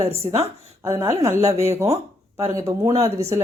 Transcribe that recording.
அரிசி தான், அதனால் நல்லா வேகும். பாருங்கள், இப்போ மூணாவது விசில்.